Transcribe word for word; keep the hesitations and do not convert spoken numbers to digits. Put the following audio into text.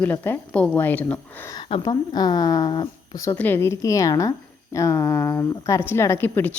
ലൊക്കെ പോകുമായിരുന്നു. അപ്പം പുസ്തകത്തിൽ എഴുതിയിരിക്കുകയാണ്, കരച്ചിലടക്കി പിടിച്ചു.